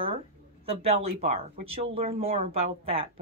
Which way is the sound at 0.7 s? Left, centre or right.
Right.